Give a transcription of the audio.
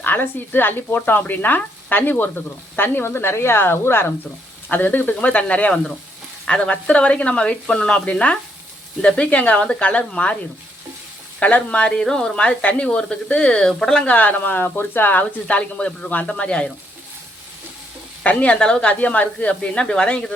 அலசிட்டு அள்ளி போட்டோம் அப்படின்னா தண்ணி கோர்த்துக்கிறோம். தண்ணி வந்து நிறையா ஊற ஆரம்பிச்சிடும். அது வெந்துக்கிட்டு இருக்கும்போது தண்ணி நிறையா வந்துடும். அதை வத்துற வரைக்கும் நம்ம வெயிட் பண்ணணும் அப்படின்னா இந்த பீக்கங்காய் வந்து கலர் மாறிடும். கலர் மாறிடும். ஒரு மாதிரி தண்ணி கோர்த்துக்கிட்டு புடலங்காய் நம்ம பொரிச்சா அவிச்சு தாளிக்கும் போது எப்படி இருக்கும் அந்த மாதிரி ஆயிரும். தண்ணி அந்த அளவுக்கு அதிகமாக இருக்குது அப்படின்னா அப்படி வதங்கிக்கிட்டு.